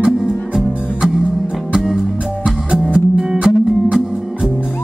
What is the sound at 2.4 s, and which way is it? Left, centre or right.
Music, centre.